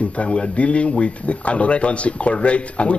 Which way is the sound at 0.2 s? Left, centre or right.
Left.